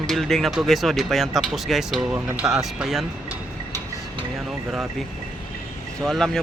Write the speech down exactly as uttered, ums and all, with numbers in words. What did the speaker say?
Building na to guys, oh, di pa yan tapos guys. So hanggang taas pa yan. So ayan oh, grabe. So alam nyo.